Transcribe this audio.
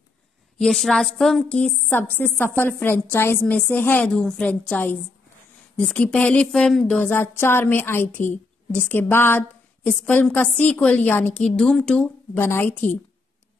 Yashraj film की सबसे सफल फ्रेंचाइज में से है धूम फ्रेंचाइज, जिसकी पहली फिल्म 2004 में आई थी, जिसके बाद इस फिल्म का सीक्वल यानी कि धूम 2 बनाई थी।